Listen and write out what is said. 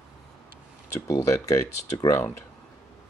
to pull that gate to ground.